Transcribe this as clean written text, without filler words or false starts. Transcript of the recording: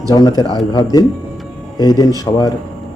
জগন্নাথের আবির্ভাব দিন। এই দিন সবার